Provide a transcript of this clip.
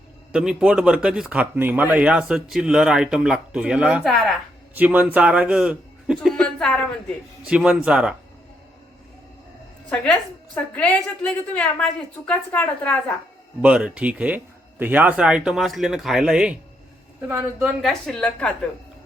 तर मी पोटभर कधीच खात नाही. मला हे असं चिल्लर आयटम लागतो याला. चुम्मन चारा. चिमन चारा ग. चुम्मन चारा म्हणते. चिमन चारा. सगळ्या याच्यातलं की तुम्ही माझी चुकाच काढत राजा. बरं, ठीक आहे. तर ह्या असं आयटम असले ना खायला हे. तर माणूस दोन घास शिल्लक खात.